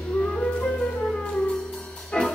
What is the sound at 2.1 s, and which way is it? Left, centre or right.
Music, left.